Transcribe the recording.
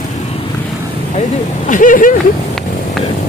Ayo, Ji.